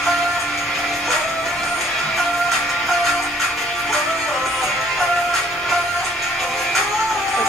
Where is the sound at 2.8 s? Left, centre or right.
Centre.